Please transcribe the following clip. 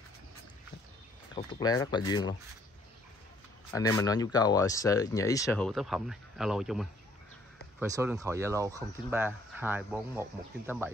Cấu trúc lá rất là duyên luôn. Anh em mình có nhu cầu nhảy sở hữu tác phẩm này, alo cho mình với số điện thoại Zalo 093 241 1987.